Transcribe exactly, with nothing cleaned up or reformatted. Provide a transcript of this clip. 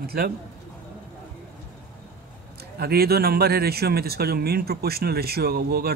मतलब अगर ये दो नंबर है रेशियो में तो इसका जो mean proportional ratio होगा वो होगा।